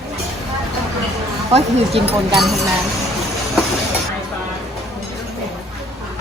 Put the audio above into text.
ก็คือกินปนกันทั้งนั้น